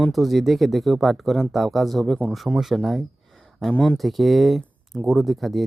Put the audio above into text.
মন্ত্র যে দেখে দেখেও পাঠ করেন তাও কাজ হবে, কোনো সমস্যা নাই। আমি মন থেকে গুরু দীক্ষা দিয়ে।